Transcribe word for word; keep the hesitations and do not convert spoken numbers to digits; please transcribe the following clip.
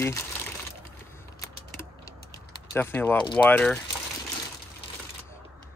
Definitely a lot wider.